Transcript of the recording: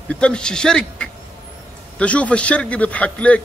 بتمشي شرق تشوف الشرقي بيضحك لك.